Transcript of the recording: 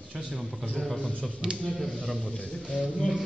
Сейчас я вам покажу, как он, собственно, работает.